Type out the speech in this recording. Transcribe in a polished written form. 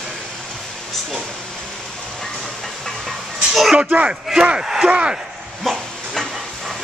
Slow. Go drive, drive, drive! Come on.